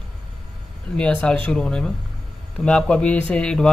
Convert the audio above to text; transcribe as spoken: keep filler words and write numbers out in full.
नया साल शुरू होने में। तो मैं आपको अभी इसे।